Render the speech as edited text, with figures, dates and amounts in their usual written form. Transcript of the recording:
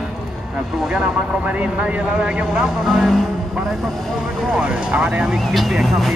Men frågan är om man kommer hinna hela vägen fram då när det bara ett par sekunder kvar. Ja, det är mycket tveksamt.